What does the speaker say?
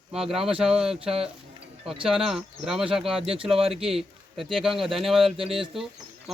మా గ్రామ శాఖ పక్షాన గ్రామ శాఖ అధ్యక్షుల వారికి ప్రత్యేకంగా ధన్యవాదాలు తెలియజేస్తూ.